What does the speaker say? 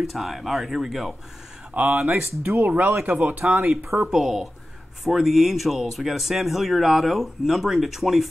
Time. All right, here we go. Nice dual relic of Ohtani, purple for the Angels. We got a Sam Hilliard auto, numbering to 25.